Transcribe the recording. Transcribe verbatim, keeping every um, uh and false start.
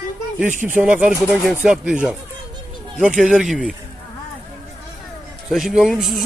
Hiç kimse ona karışmadan kendisi atlayacak. Jokeyler gibi. Sen şimdi olmuşsun.